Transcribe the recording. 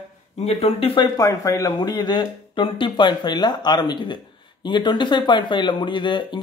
இங்கே 25.5ல முடியுது, 20.5ல ஆரம்பிக்குது. இங்கே 25.5ல முடியுது, இங்கே.